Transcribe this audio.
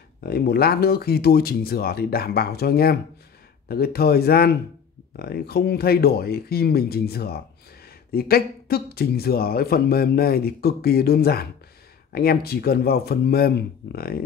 Đấy, một lát nữa khi tôi chỉnh sửa thì đảm bảo cho anh em là cái thời gian đấy, không thay đổi khi mình chỉnh sửa. Thì cách thức chỉnh sửa cái phần mềm này thì cực kỳ đơn giản. Anh em chỉ cần vào phần mềm đấy.